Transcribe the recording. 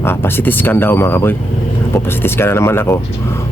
Pa-CT scan daw, mga kaboy. Pa-CT scan na naman ako.